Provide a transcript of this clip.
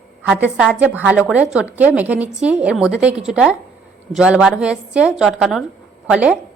হাতের সাহায্যে ভালো করে চটকে মেখে নিচ্ছি। এর মধ্যে থেকে কিছুটা জল বার হয়ে এসছে চটকানোর ফলে।